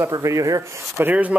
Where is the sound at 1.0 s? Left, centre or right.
Right.